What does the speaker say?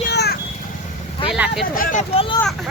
પેલા કેટલું. બોલો.